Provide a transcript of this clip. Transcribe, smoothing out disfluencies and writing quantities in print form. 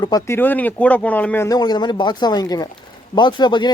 ஒரு 10-20 நீங்கள் கூட போனாலுமே வந்து உங்களுக்கு இந்த மாதிரி பாக்ஸாக வாங்கிக்கோங்க. பாக்ஸில் பார்த்தீங்கன்னா.